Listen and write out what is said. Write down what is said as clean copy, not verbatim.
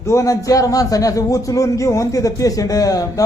दोन आणि चार माणसाने असं उचलून घेऊन तिथं पेशंट.